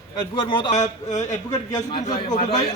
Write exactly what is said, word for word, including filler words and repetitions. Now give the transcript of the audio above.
Advocate Mohammad advocate Giasuddin Chowdhury বকুল ভাই।